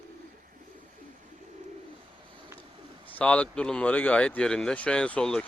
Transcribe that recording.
Sağlık durumları gayet yerinde. Şu en soldaki.